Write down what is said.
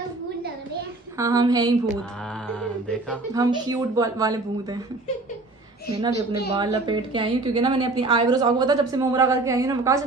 हाँ, हम हैं ही भूत। हाँ, देखा, हम क्यूट वाले भूत हैं। मैं ना अभी अपने बाल लपेट के आई हूँ क्योंकि ना मैंने अपनी आईब्रोज, आपको पता जब से मैं उमरा करके आई हूँ ना, वकास।